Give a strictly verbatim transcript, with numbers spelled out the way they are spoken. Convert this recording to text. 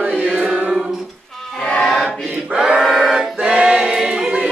You. Happy birthday.